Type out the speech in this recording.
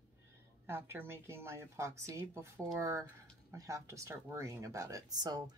after making my epoxy before I have to start worrying about it. So